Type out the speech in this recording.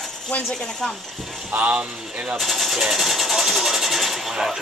When's it gonna come? In a bit. When I